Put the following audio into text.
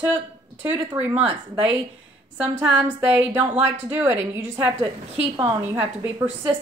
Took 2 to 3 months. Sometimes they don't like to do it, and you just have to keep on. You have to be persistent.